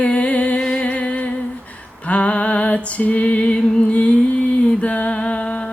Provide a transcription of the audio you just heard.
바칩니다.